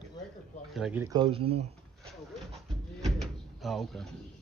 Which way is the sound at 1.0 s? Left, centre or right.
Centre.